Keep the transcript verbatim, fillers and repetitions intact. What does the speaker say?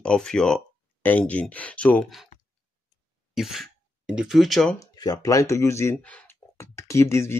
of your engine. So if in the future, if you are planning to use it, keep this video.